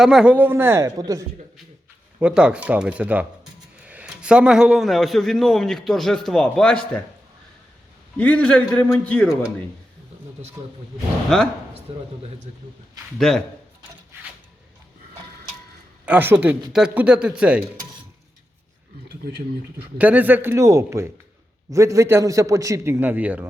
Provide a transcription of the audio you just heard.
Саме головне, подожди. Отак ставиться, так. Да. Саме головне, ось о виновник торжества, бачите? І він вже відремонтований. Надо склепувати буде. А? Стирати треба геть закльопи. Де? А що ти? Так куди ти цей? Тут нічого мені тут уж. Та не закльопи. Витягнувся подшипник, навірно.